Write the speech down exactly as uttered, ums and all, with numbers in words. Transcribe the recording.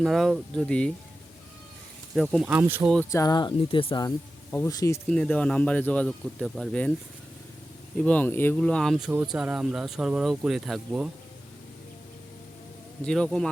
আপনারাও যদি এরকম আমসহ চারা নিতে চান, অবশ্যই স্ক্রিনে দেওয়া নাম্বারে যোগাযোগ করতে পারবেন এবং এগুলো আমসহ চারা আমরা সরবরাহ করে থাকব। যেরকম।